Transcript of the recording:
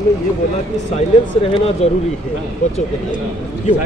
ये बोला कि साइलेंस रहना जरूरी है बच्चों के लिए, क्यों?